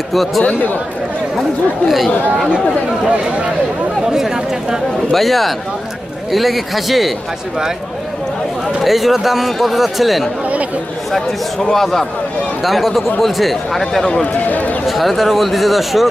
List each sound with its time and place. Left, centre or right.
0.1 s speech: centre
3.1 s speech: right
4.1 s speech: centre
5.1 s speech: centre
8.8 s speech: centre
11.7 s a man's voice: centre
14.2 s a man's voice: left
14.9 s speech: centre